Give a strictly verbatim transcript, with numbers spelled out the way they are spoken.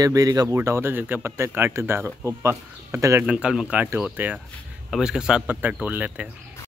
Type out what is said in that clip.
ये बेरी का बूटा होता है जिसके पत्ते कांटेदार, ऊपर पत्ते के डंकल में कांटे होते हैं। अब इसके साथ पत्ते तोड़ लेते हैं।